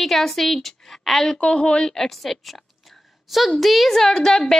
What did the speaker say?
Acid, alcohol, etc. So these are the